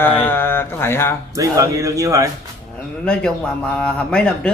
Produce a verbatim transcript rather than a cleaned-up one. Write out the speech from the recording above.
À, các thầy ha. Đi lần gì được nhiêu thầy? Nói chung mà mà mấy năm trước.